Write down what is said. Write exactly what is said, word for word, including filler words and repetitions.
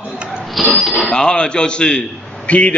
然后呢就是 P。